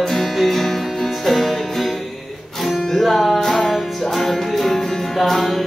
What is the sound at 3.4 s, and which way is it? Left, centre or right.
Music, centre.